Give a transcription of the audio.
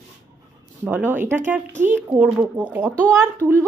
বলো এটাকে আর কি করব, কত আর তুলবো?